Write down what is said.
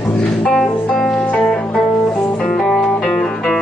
(no speech)